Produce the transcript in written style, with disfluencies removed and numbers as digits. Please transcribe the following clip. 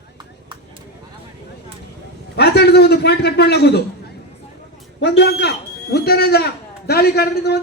ಆ ತಂಡದ ಒಂದು ಪಾಯಿಂಟ್ ಕಟ್ ಮಾಡಲಾಗುವುದು. ಒಂದು ಅಂಕ ಉತ್ತರದ ದಾಳಿಗಾರರಿಂದ.